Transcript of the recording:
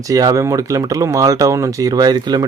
53 కిలోమీటర్లు, mall town నుంచి 25 కిలోమీటర్లు.